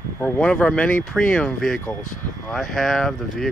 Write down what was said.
Or one of our many pre-owned vehicles. I have the vehicle.